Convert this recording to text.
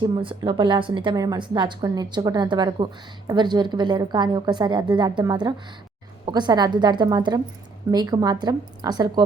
లోపల సున్నితమైన మనసు దాచుకొని రెచ్చగొట్టనంత వరకు ఎవరి జోలికి వెళ్ళరు. కానీ ఒకసారి హద్దు దాటితే మాత్రం మీకు మాత్రం అసలు.